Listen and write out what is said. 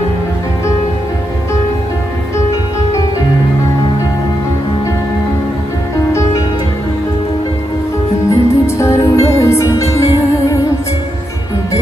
Remember title words I can't.